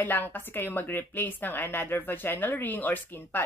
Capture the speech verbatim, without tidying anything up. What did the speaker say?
Kailangan kasi kayo mag-replace ng another vaginal ring or skin patch.